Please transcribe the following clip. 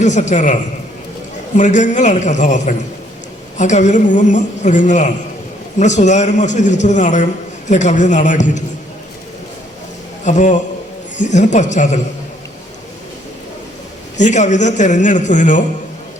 സറ്റയറാണ്. മൃഗങ്ങളാണ് കഥാപാത്രങ്ങൾ. ആ കവിത മുഴുവൻ മൃഗങ്ങളാണ്. നമ്മുടെ സുധാകരൻ മാഷ് ഇതിലത്തൊരു നാടകം അല്ലെ കവിത നാടകമാക്കിയിട്ടുണ്ട്. അപ്പോൾ ഇതിന് പശ്ചാത്തലം. ഈ കവിത തിരഞ്ഞെടുത്തതിലോ.